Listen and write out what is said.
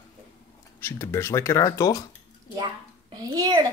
Ziet er best lekker uit, toch? Ja, heerlijk.